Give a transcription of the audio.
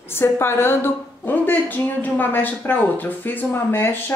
Separando um dedinho de uma mecha para outra. Eu fiz uma mecha.